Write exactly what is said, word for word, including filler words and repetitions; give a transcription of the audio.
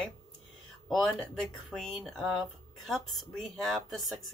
On the Queen of Cups, we have the Six